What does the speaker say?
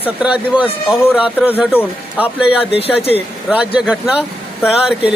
17 दिवस अहोरात्र झटून आपल्या या देशाची राज्यघटना तयार केली.